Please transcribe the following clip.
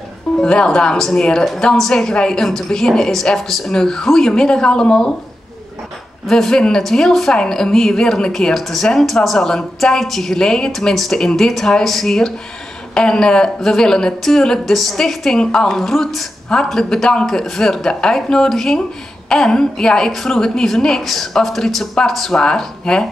Wel, dames en heren, dan zeggen wij um te beginnen eens even een goede middag allemaal. We vinden het heel fijn om hier weer een keer te zijn. Het was al een tijdje geleden, tenminste in dit huis hier. En we willen natuurlijk de Stichting En Route hartelijk bedanken voor de uitnodiging. En, ja, ik vroeg het niet voor niks of er iets aparts was, hè.